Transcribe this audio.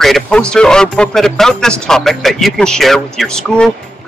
Create a poster or booklet about this topic that you can share with your school,